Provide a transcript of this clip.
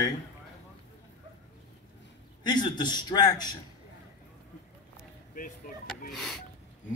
He's a distraction. Facebook deleted.